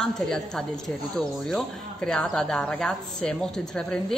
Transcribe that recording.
Realtà del territorio, creata da ragazze molto intraprendenti.